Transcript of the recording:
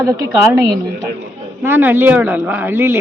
ಅದಕ್ಕೆ ಕಾರಣ ಏನು ಅಂತ? ನಾನು ಹಳ್ಳಿಯವಳಲ್ವಾ, ಹಳ್ಳೀಲಿ.